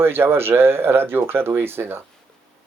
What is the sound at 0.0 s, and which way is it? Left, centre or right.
Speech, right.